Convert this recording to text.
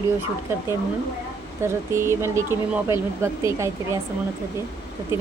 Video shoot करते म्हणून. तर ती म्हणली की मी मोबाईलमध्ये बघते काहीतरी असं म्हणत होते. तर तिने.